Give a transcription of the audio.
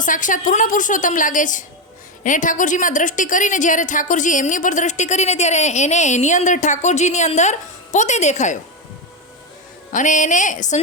સાક્ષાત પૂર્ણ પુરુષોત્તમ લાગે છે. એને ઠાકોરજીમાં દ્રષ્ટિ કરીને, જ્યારે ઠાકોરજી એમની પર દ્રષ્ટિ કરીને, ત્યારે એને એની અંદર, ઠાકોરજીની અંદર પોતે દેખાયો અને એને.